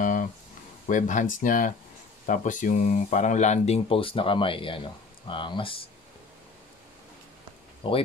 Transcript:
Web hands niya. Tapos yung parang landing post na kamay. Yan, oh. Angas. Okay.